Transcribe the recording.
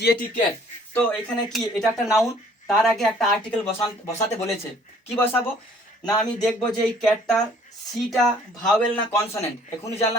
CAT cat. তো এখানে কি এটা একটা নাউন, তার আগে একটা আর্টিকেল বসাতে বলেছে। কি বসাবো না, আমি দেখবো যে এই ক্যাটটার সিটা ভাওয়েল না কনসোনেন্ট। এখনই জানলাম।